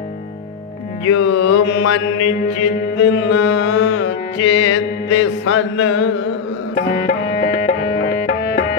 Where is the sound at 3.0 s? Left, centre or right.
Left.